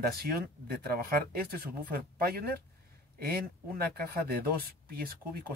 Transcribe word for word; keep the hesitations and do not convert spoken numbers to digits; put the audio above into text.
De trabajar este subwoofer Pioneer en una caja de dos pies cúbicos.